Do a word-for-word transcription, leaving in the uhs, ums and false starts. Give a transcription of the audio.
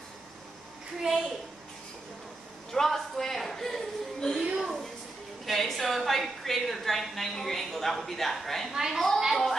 Create. Draw a square. New. Okay, so if I created a ninety degree angle, that would be that, right? Minus X.